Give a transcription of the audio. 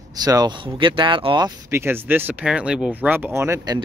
So we'll get that off because this apparently will rub on it and